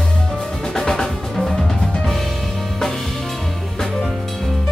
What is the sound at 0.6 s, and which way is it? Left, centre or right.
Music, centre.